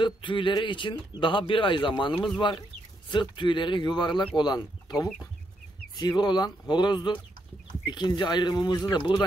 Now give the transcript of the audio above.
Sırt tüyleri için daha bir ay zamanımız var. Sırt tüyleri yuvarlak olan tavuk, sivri olan horozdur. İkinci ayrımımızı da buradan.